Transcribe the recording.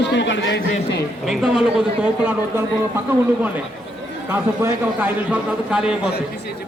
దయచేసి మిగతా వాళ్ళు కొద్దిగా తోపులాట వద్దనుకో పక్క ఉండిపోండి. కాసేపు పోయాక ఒక 5 నిమిషాల తర్వాత ఖాళీ అయిపోతుంది.